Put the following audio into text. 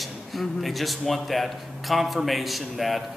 They just want that confirmation that